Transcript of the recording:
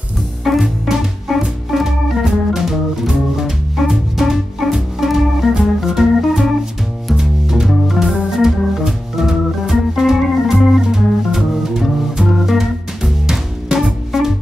(no speech)